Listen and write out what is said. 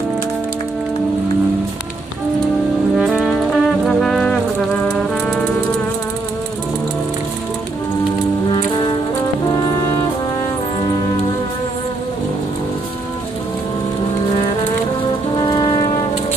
(no speech)